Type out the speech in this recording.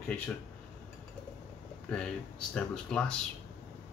Stemless glass.